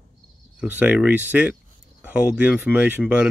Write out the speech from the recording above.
It'll say reset. Hold the information button.